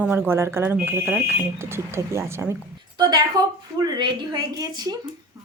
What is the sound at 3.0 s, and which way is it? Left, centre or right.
A woman's voice, right.